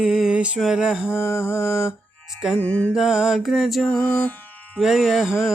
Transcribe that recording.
ఈశ్వరః స్కందాగ్రజో వ్యయః.